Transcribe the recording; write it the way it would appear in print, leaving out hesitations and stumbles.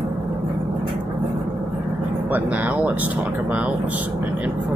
But now let's talk about an